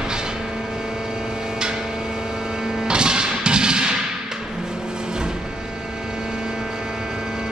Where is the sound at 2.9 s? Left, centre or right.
Right.